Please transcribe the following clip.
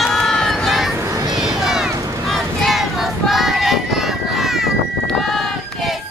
Todos unidos, marchemos por el agua, porque